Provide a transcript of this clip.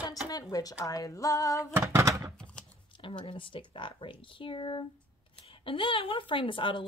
Sentiment, which I love. And we're gonna stick that right here. And then I wanna frame this out a